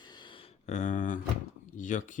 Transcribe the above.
Які